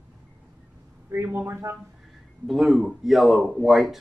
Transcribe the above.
Read them one more time. Blue, yellow, white,